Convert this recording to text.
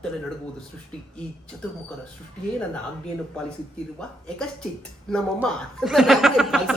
ನಡುಗುವುದು ಸೃಷ್ಟಿ. ಈ ಚತುರ್ಮುಖನ ಸೃಷ್ಟಿಯೇ ನನ್ನ ಆಜ್ಞೆಯನ್ನು ಪಾಲಿಸುತ್ತಿರುವ ಏಕಶ್ಚಿತ್ ನಮ್ಮಮ್ಮ ನನ್ನ ಆಜ್ಞೆಯನ್ನು.